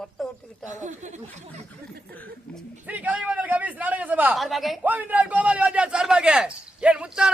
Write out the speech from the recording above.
ஒட்ட விட்டுக்கிட்டாங்க. ஸ்ரீ கலைமகள் கவிஸ் நாடக சபா சார்பாக. கோவிந்தராஜ் கோபாலி வாத்தியார் சார்பாக என் முத்தான.